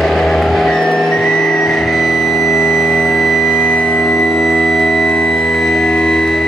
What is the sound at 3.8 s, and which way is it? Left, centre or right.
Music, centre.